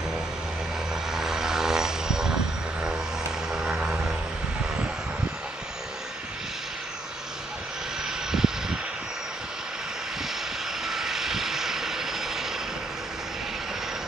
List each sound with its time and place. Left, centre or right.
1.1 s vehicle: centre
3.4 s vehicle: centre
8.3 s vehicle: centre
10.9 s vehicle: centre